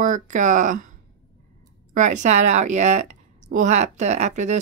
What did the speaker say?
Work right side out yet. We'll have to, after this.